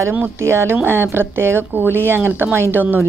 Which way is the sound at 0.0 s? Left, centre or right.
Right.